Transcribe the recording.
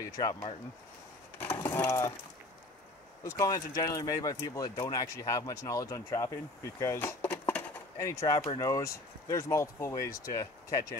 You trap marten. Those comments are generally made by people that don't actually have much knowledge on trapping, because any trapper knows there's multiple ways to catch